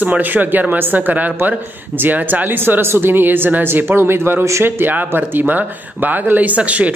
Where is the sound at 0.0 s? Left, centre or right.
Right.